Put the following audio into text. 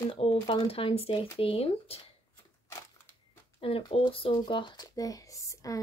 And all Valentine's Day themed. And then I've also got this